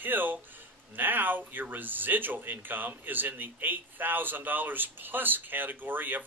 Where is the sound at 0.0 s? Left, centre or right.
Right.